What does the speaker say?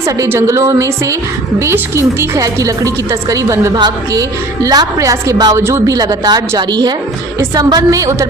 सटे जंगलों में से बेशकीमती खैर की लकड़ी की तस्करी वन विभाग के लाख प्रयास के बावजूद भी लगातार जारी है। इस संबंध में उत्तर